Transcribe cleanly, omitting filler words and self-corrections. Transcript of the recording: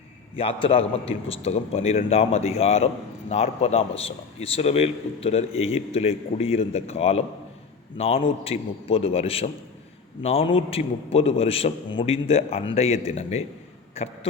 யாத்திராகமத்தின் புஸ்தகம் 12ஆம் அதிகாரம் 40ஆம் வசனம். இஸ்ரவேல் புத்திரர் எகிப்திலே குடியிருந்த காலம் 430 வருஷம். 430 வருஷம் முடிந்த அன்றைய தினமே கர்த்தர்.